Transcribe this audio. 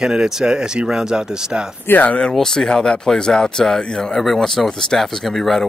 Candidates as he rounds out this staff. Yeah, and we'll see how that plays out. Everybody wants to know what the staff is going to be right away.